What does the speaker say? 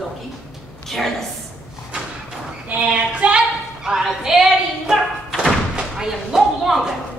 Careless. That's it. I've had enough. I am no longer.